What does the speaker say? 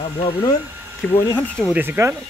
모하브는 기본이 30.5 됐으니까.